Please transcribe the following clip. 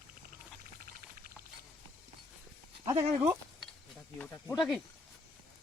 আচ্ছা গো, ওটা কি? ওটা কি?